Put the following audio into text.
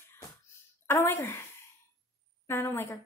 I don't like her. I don't like her.